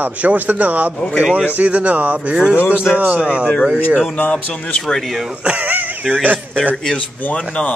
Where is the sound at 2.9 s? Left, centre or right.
Right.